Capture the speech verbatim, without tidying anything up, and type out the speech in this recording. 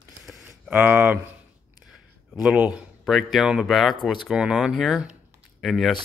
Uh, a little breakdown on the back of what's going on here. And yes,